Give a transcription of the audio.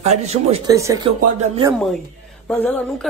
Aí deixa eu mostrar, esse aqui é o quadro da minha mãe. Mas ela nunca